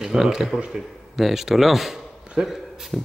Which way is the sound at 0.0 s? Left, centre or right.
Centre.